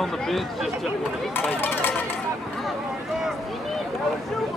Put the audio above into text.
On the bench just took one to the face.